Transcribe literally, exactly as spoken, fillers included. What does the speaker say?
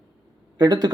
எடுத்து.